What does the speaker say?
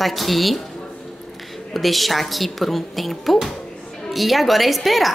Tá aqui. Vou deixar aqui por um tempo. E agora é esperar.